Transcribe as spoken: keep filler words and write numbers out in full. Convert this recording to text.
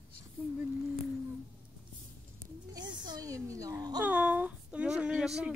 En sån Jamila. Ja, de är så mysiga.